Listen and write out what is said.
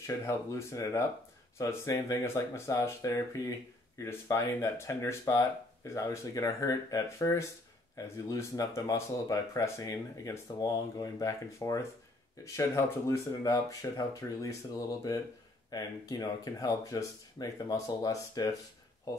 Should help loosen it up. So it's the same thing as like massage therapy. You're just finding that tender spot is obviously going to hurt at first as you loosen up the muscle by pressing against the wall and going back and forth. It should help to loosen it up, should help to release it a little bit, and you know, it can help just make the muscle less stiff.